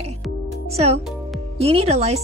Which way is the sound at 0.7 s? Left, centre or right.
Centre.